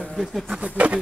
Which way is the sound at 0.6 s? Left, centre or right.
Right.